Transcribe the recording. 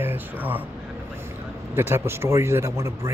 The type of stories that I want to bring.